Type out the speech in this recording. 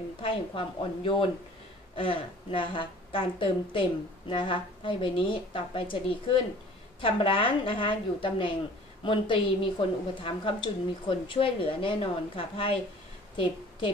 ไพ่แห่งความอ่อนโยน นะคะการเติมเต็มนะคะไพ่ใบนี้ต่อไปจะดีขึ้น Temperance นะคะอยู่ตำแหน่งมนตรีมีคนอุปถัมภ์ค้ำจุนมีคนช่วยเหลือแน่นอนค่ะไพ่เท